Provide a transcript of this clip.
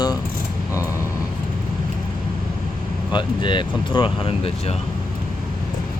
이제 컨트롤 하는 거죠.